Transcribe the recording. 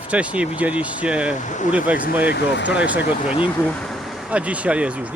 Wcześniej widzieliście urywek z mojego wczorajszego treningu, a dzisiaj jest już